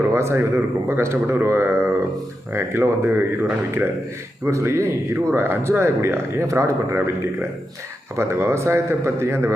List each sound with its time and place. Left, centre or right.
0.1 s a man's voice: right
4.4 s a man's voice: right
8.1 s a man's voice: right